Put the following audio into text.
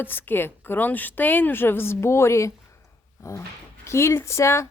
Кронштейн вже в зборі, кільця.